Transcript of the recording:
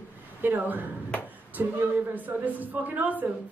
You know, to the new river. So this is fucking awesome.